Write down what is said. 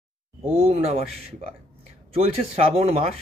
ওম নমঃ শিবায়। চলছে শ্রাবণ মাস।